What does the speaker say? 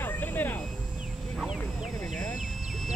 Out, 30 minutes out. Walk in front of me, man.